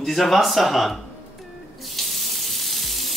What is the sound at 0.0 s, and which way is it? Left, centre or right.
Speech, centre.